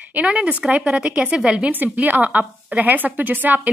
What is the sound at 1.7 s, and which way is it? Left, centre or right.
Speech, right.